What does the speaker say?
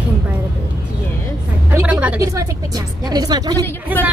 Can buy the bird. Yes. You just want to take pictures. Yeah. You just want to try.